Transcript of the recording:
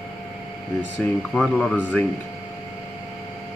We're seeing quite a lot of zinc.